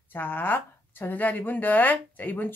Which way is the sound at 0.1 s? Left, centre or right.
Left.